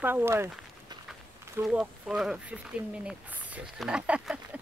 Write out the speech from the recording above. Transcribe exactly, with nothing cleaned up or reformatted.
Power to walk for fifteen minutes. Just enough.